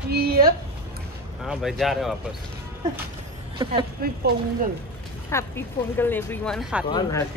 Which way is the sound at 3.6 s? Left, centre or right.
Centre.